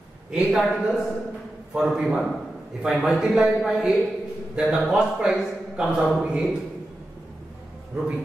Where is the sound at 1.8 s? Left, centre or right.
Centre.